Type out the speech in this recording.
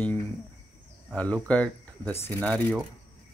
A look at the scenario.